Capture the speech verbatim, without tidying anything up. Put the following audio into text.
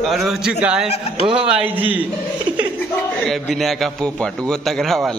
और हो चुका है ओ भाई जी विनय का पोपट, वो तगड़ा वाला।